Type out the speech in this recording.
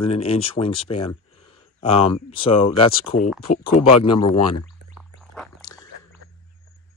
Than an inch wingspan. So that's cool. Cool bug number one.